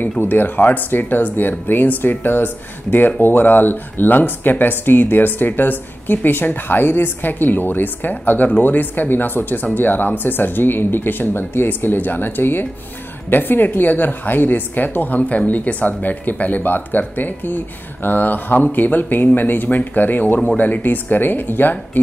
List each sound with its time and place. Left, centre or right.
0.2 s speech: left